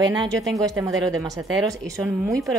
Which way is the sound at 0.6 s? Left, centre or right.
Centre.